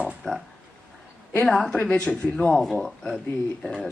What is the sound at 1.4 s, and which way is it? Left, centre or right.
Speech, centre.